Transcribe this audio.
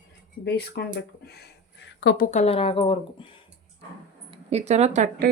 ಬೇಯಿಸ್ಕೊಳ್ಬೇಕು ಕಪ್ಪು colour ಆಗೋವರೆಗೂ. ಈ ಥರ ತಟ್ಟೆ.